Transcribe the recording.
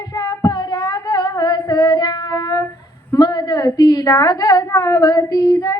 पऱ्या ग हसऱ्या, मदतीला ग धावती.